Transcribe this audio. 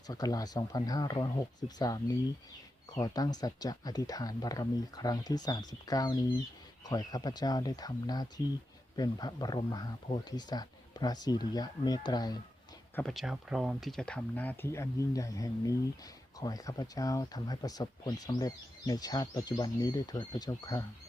ศักราช 2563 นี้ ขอตั้งสัจจะอธิษฐานบารมีครั้งที่ 39 นี้ ขอให้ข้าพเจ้าได้ทำหน้าที่เป็นพระบรมมหาโพธิสัตว์ พระศรีอริยเมตไตรย ข้าพเจ้าพร้อมที่จะทำหน้าที่อันยิ่งใหญ่แห่งนี้ ขอให้ข้าพเจ้าทำให้ประสบผลสำเร็จในชาติปัจจุบันนี้ด้วยเถิดพระเจ้าค่ะ